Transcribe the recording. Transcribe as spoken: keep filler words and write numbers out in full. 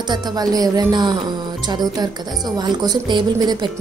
తాత వాళ్ళు ఎవరైనా చదువుతారు కదా, సో వాళ్ళ కోసం టేబుల్ మీద పెట్టిన.